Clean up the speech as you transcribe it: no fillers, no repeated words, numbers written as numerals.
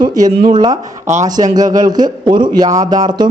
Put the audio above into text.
എന്നുള്ള ആശങ്കകൾക്ക് ഒരു യാഥാർത്ഥ്യവും.